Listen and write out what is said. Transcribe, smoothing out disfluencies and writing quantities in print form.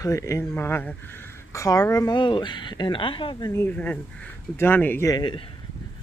Put in my car remote, and I haven't even done it yet.